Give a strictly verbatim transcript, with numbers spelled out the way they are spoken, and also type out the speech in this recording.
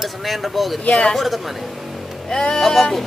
Ada Senin, Rebo gitu. Iya. Pasar Rebo dekat mana? Eh, Apa, Bu?